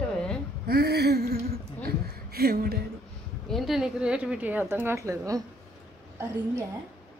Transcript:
ఏమో డాడీ. ఏంటి నీకు రేటు వీటి అర్థం కావట్లేదు. రింగే.